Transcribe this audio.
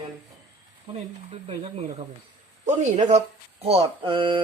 ตัวนี้ได้จักมือแล้วครับผม ตัวนี้นะครับขอด